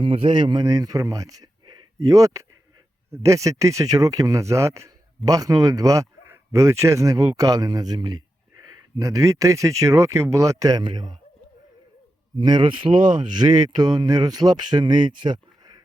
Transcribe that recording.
Музею в мене інформація. І от 10 тисяч років назад бахнули два величезних вулкани на землі. На 2000 років була темрява. Не росло жито, не росла пшениця.